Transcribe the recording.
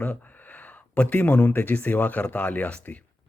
पती म्हणून त्याची सेवा करता आली असती.